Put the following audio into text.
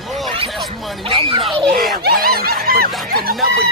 Love cash money, I'm not Lil Wayne, but I can never.